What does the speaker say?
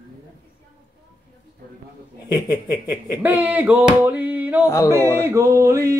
Begolino, Allora. Begolino.